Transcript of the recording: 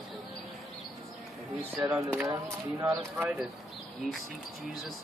And he said unto them, Be not affrighted. Ye seek Jesus.